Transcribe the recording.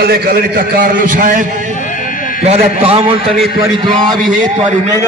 ملک اللہ ݙتہ کارلو صاحب، تہاݙا تعاون تاں نہیں، تہاݙی دعا وی ہے، تہاݙی محنت۔